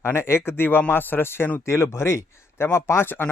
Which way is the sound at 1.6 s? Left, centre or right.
Left.